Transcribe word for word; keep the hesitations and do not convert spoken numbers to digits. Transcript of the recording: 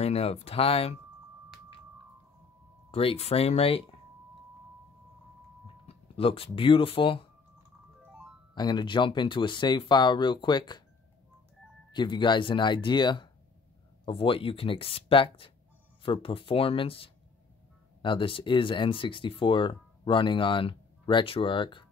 Ocarina of Time. Great frame rate. Looks beautiful. I'm gonna jump into a save file real quick, give you guys an idea of what you can expect for performance. Now this is N sixty-four running on RetroArch.